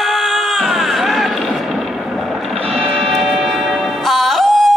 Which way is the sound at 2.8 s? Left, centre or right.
Centre.